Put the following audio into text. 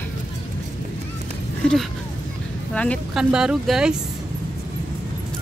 Aduh, langit Pekanbaru guys.